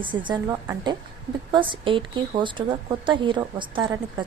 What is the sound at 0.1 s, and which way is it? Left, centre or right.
A woman's voice, centre.